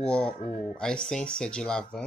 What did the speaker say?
A essência de lavanda.